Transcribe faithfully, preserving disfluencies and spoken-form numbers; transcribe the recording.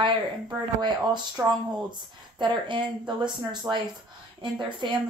And burn away all strongholds that are in the listener's life, in their family.